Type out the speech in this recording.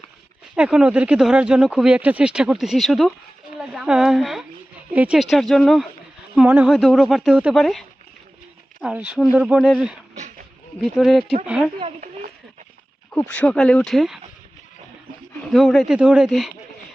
এখন ওদেরকে ধরার জন্য খুবই একটা চেষ্টা করতেছি শুধু। এই চেষ্টার জন্য মনে হয় দৌড়ও পারতে হতে পারে। আর সুন্দরবনের ভিতরে একটি পাহাড়, খুব সকালে উঠে দৌড়াইতে দৌড়াইতে।